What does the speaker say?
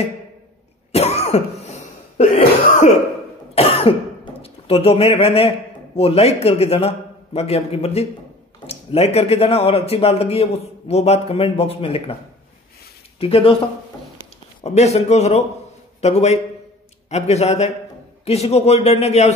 तो जो मेरे फैन है वो लाइक करके जाना, बाकी आपकी मर्जी, लाइक करके जाना और अच्छी बात लगी है वो बात कमेंट बॉक्स में लिखना, ठीक है दोस्तों। और बेसंकोच रहो, तग्गू भाई आपके साथ है, किसी को कोई डरने की आवश्यकता।